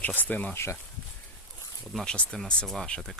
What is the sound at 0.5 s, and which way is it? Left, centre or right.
Speech, left.